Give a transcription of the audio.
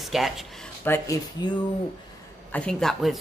Sketch. But if you, I think that was